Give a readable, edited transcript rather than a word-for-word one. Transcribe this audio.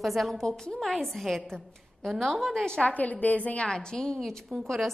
Fazer ela um pouquinho mais reta. Eu não vou deixar aquele desenhadinho, tipo um coração.